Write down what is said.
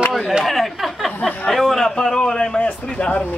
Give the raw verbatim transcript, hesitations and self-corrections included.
Ecco. E ora parola ai maestri d'armi.